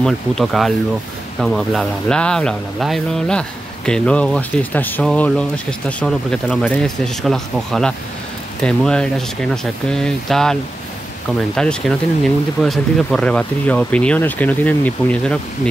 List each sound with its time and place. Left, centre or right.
0.0 s speech: centre